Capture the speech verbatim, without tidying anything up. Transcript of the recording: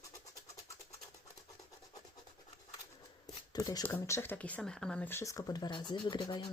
Tutaj szukamy trzech takich samych, a mamy wszystko po dwa razy. Wygrywają.